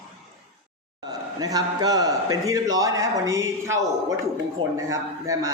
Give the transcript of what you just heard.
นะครับก็เป็นที่เรียบร้อยนะครับ วันนี้เช่าวัตถุมงคลนะครับ ได้มา